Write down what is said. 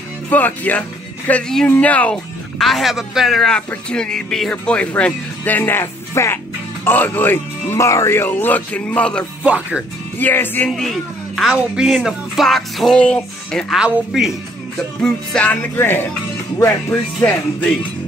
Fuck ya, because you know I have a better opportunity to be her boyfriend than that fat, ugly, Mario-looking motherfucker. Yes, indeed. I will be in the foxhole, and I will be the boots on the ground representing the